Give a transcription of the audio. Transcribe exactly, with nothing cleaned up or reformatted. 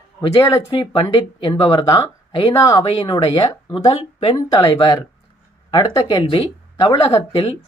விஜயலட்சுமி பண்டிட் என்பவர்தான் ஐநா அவையினுடைய முதல் பெண் தலைவர். அடுத்த கேள்வி, தமிழகத்தில்.